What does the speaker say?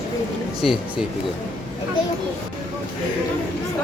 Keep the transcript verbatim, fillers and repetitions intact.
Sì, sì, pico.